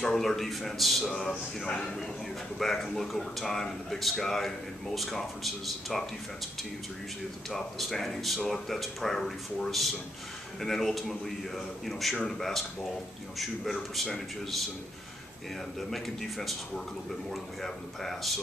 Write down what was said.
Start with our defense. You know, if you go back and look over time in the Big Sky and in most conferences, the top defensive teams are usually at the top of the standings. So that's a priority for us. And then ultimately, sharing the basketball, shooting better percentages and making defenses work a little bit more than we have in the past. So.